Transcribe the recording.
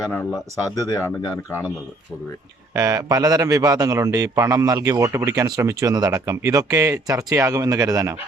സാധ്യതയാണ് ഞാൻ കാണുന്നത് പൊതുവെ. പലതരം വിവാദങ്ങളുണ്ട്. ഈ പണം നൽകി വോട്ട് പിടിക്കാൻ ശ്രമിച്ചു എന്നതടക്കം ഇതൊക്കെ ചർച്ചയാകുമെന്ന് കരുതാനോ?